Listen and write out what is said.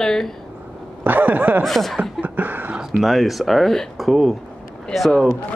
Nice. All right. Cool. Yeah. So.